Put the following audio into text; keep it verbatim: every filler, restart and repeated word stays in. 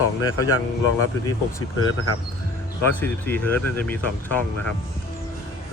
สองเนี่ยเขายังรองรับอยู่ที่ หกสิบ เฮิร์ตซ์นะครับ ร้อยสี่สิบสี่ เฮิร์ตซ์เนี่ยจะมี สอง ช่องนะครับ